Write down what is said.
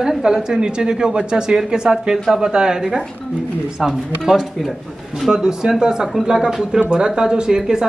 कलश के नीचे देखिए वो बच्चा शेर के साथ खेलता बताया है, देखा ये सामने फर्स्ट पिलर। तो दुष्यंत और शकुंतला का पुत्र भरत था जो शेर के साथ।